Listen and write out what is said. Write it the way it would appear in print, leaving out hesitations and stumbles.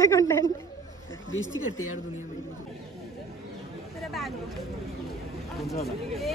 Content. बेइज्जती करते हैं यार दुनिया में। मेरा बैग। कौन सा वाला?